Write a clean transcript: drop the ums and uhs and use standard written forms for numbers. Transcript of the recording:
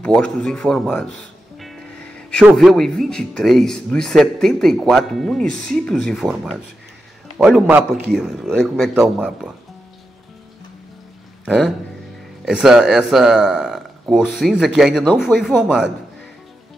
Postos informados. Choveu em 23 dos 74 municípios informados. Olha o mapa aqui, olha como é que está o mapa. Hã? Essa cor cinza aqui ainda não foi informado.